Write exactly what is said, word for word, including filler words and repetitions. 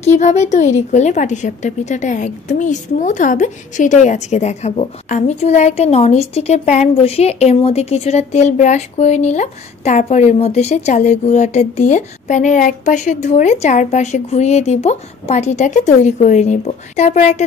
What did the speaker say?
কিভাবে তৈরি করলে পাটিসাপটা পিঠাটা একদমই স্মুথ হবে সেটাই আজকে দেখাবো। আমি চুলায় একটা নন স্টিকের প্যান বসিয়ে এর মধ্যে কিছুটা তেল ব্রাশ করে নিলাম। তারপর এর মধ্যে সে চালের গুঁড়াটা দিয়ে প্যানের এক পাশে ধরে চারপাশে ঘুরিয়ে দিব, পাটিটাকে তৈরি করে নিব। তারপর একটা